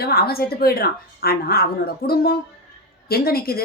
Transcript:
அவன் செத்து போயிடுறான். ஆனா அவனோட குடும்பம் எங்க நிக்குது?